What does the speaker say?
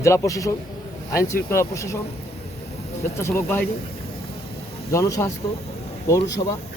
জেলা প্রশাসন, আইন শৃঙ্খলা প্রশাসন, স্বেচ্ছাসেবক বাহিনী, জনস্বাস্থ্য, পৌরসভা।